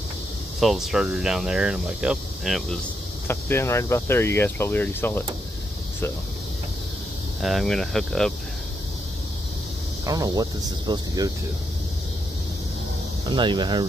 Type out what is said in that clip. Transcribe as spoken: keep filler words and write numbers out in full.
Saw the starter down there and I'm like, up, oh, and it was tucked in right about there. You guys probably already saw it. So I'm gonna hook up. I don't know what this is supposed to go to. I'm not even a hundred